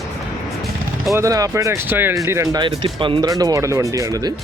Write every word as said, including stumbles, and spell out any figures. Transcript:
അതുപോലെ തന്നെ ആപ്പയുടെ extra L D രണ്ടായിരത്തി പന്ത്രണ്ട് മോഡൽ വണ്ടിയാണിത്.